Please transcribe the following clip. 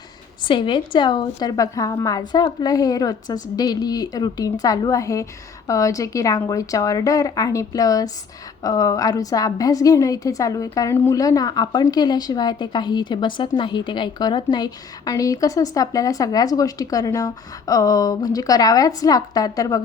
सेवेत जाओ. तर बघा, माझं आपलं हे रोजचंच डेली रुटीन चालू आहे, जे की रांगोळीच्या ऑर्डर आणि प्लस आरूचा अभ्यास घेणं इथे चालू आहे. कारण मुलं ना आपण केल्याशिवाय ते काही इथे बसत नाही, ते काही करत नाही. आणि कसं असतं, आपल्याला सगळ्याच गोष्टी करणं म्हणजे कराव्याच लागतात. तर बघा.